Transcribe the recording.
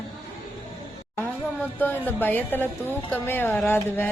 ஆக மொத்தம் இந்த பயத்துல தூக்கமே வராது.